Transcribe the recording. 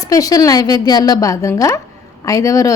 Special నైవేద్యాల్లో భాగంగా 5వ రోజు.